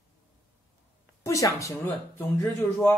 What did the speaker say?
不想评论。总之就是说。